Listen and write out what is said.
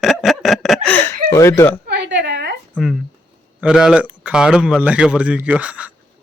പോയിട്ട് വാ. പോയിട്ട് വരാവേ. ഒരാള് കാടും വെള്ളമൊക്കെ പറിച്ച് നിൽക്കുക.